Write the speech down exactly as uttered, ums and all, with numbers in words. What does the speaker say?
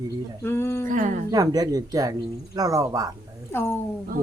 ดีเลย อืม ค่ะ ยามเด็กนี่แจ้งนี่เล่าเล่าบ้านเลย โอ้